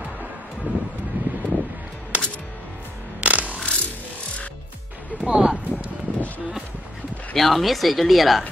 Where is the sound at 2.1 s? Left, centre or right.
Right.